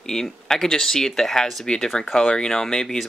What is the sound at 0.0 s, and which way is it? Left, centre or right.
Speech, centre.